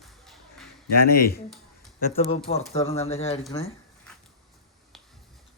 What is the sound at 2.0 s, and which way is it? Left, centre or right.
A woman's voice, left.